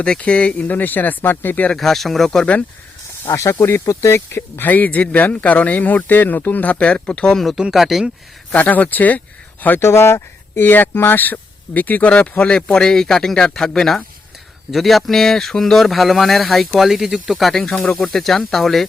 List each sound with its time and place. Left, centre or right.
0.2 s speech: left
1.7 s speech: centre
3.6 s speech: left
3.8 s speech: left
4.7 s speech: left
7.7 s speech: centre
8.5 s speech: left
9.8 s speech: left
10.7 s speech: left
12.7 s speech: centre